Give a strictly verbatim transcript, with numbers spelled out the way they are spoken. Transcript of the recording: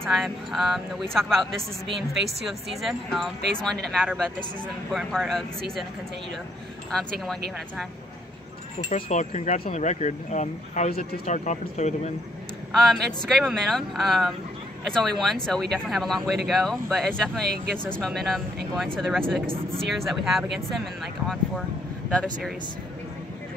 Time. Um, we talk about this as being phase two of the season. Um, phase one didn't matter, but this is an important part of the season and continue to um, taking one game at a time. Well, first of all, congrats on the record. Um, how is it to start conference play with a win? Um, it's great momentum. Um, it's only one, so we definitely have a long way to go, but it definitely gives us momentum in going to the rest of the series that we have against them and like on for the other series.